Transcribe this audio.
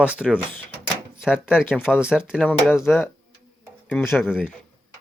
Bastırıyoruz. Sert derken fazla sert değil ama biraz da yumuşak da değil.